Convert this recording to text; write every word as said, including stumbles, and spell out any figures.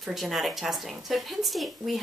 for genetic testing. So at Penn State, we